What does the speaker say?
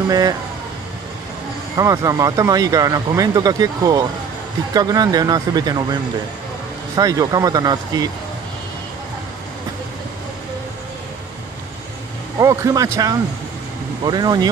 名。鎌田さんも頭いいからな、コメントが結構的確なんだよな、すべての面で。西条鎌田夏樹。お、クマちゃん、俺の匂